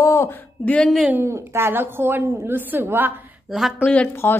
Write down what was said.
เดือนหนึ่งแต่ละคนรู้สึกว่ารักเลือดพอ